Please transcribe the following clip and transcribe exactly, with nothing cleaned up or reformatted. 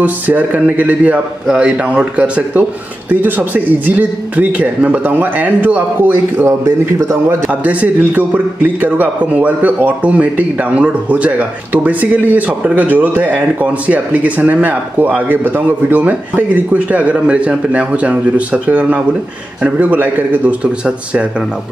Share करने के लिए भी आप ये डाउनलोड कर सकते हो। तो ये जो सबसे इजीली ट्रिक है मैं बताऊंगा, एंड जो आपको एक बेनिफिट बताऊंगा, आप जैसे रील के ऊपर क्लिक करोगे आपका मोबाइल पे ऑटोमेटिक डाउनलोड हो जाएगा। तो बेसिकली ये सॉफ्टवेयर का जरूरत है एंड कौन सी एप्लीकेशन है मैं आपको आगे बताऊंगा वीडियो में। एक रिक्वेस्ट है, अगर आप मेरे चैनल पर नया हो चैनल को जरूर सब्सक्राइब करना ना भूलें एंड वीडियो को लाइक करके दोस्तों के साथ शेयर करना ना भूलें।